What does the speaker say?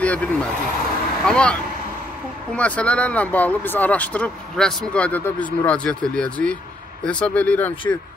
Eləyə bilmədik. Amma bu məsələlərlə bağlı biz araşdırıb rəsmi qaydada biz müraciət eləyəcəyik. Hesab eləyirəm ki,